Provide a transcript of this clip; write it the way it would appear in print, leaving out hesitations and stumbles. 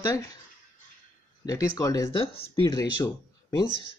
That is called as the speed ratio. Means